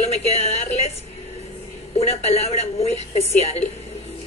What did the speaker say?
Me queda darles una palabra muy especial.